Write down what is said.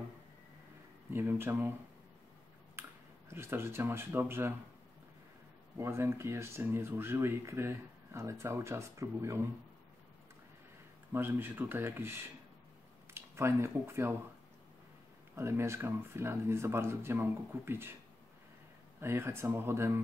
Nie wiem czemu. Reszta życia ma się dobrze. Błazenki jeszcze nie złożyły ikry, ale cały czas próbują. Marzy mi się tutaj jakiś fajny ukwiał, ale mieszkam w Finlandii, nie za bardzo gdzie mam go kupić. A jechać samochodem.